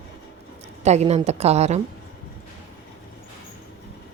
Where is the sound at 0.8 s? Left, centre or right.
Right.